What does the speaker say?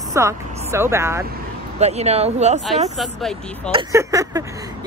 Suck so bad. But you know who else sucks? I suck by default.